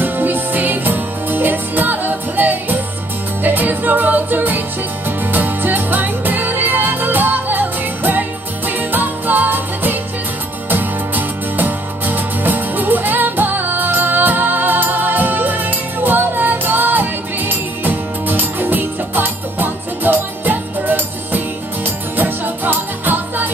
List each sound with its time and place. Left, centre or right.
0.0 s music: right